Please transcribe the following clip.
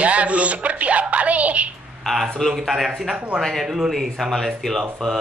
Ya, seperti apa nih? Sebelum kita reaksi, aku mau nanya dulu nih sama Lesti Lover.